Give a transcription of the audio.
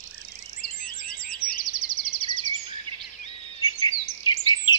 (no speech)